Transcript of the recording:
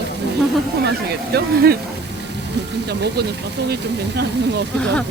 초코 맛이겠죠? 진짜 먹으니까 속이 좀 괜찮은 것 같기도 하고.